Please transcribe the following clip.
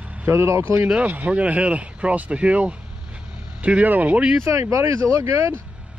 Got it all cleaned up. We're gonna head across the hill to the other one. What do you think, buddy? Does it look good?